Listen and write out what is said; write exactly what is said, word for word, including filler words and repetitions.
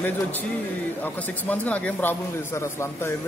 Village వచ్చి ఒక six మంత్స్కి నాకేం ప్రాబ్లం లేదు సార్. అసలు అంతా.